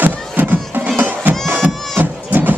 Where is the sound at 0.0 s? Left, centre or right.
Right.